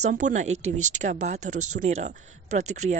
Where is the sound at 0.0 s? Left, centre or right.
Right.